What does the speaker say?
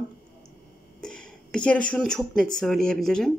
Bir kere şunu çok net söyleyebilirim.